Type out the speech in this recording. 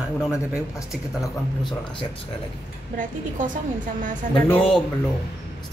Undang-Undang TPPU pasti kita lakukan penelusuran aset sekali lagi. Berarti dikosongin sama Sandra? Belum.